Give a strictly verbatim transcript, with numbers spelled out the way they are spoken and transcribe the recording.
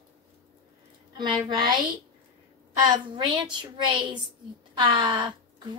Am I right? Of ranch raised uh,